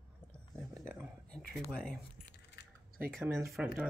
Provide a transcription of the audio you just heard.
There we go, entryway. So you come in the front door.